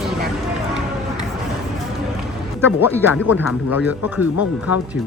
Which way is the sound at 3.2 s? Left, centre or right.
Left.